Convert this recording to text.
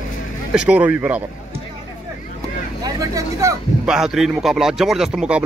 Score अभी बराबर। बेहतरीन मुकाबला, जबरदस्त मुकाबला।